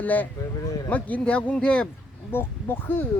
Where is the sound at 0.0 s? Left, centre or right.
Left.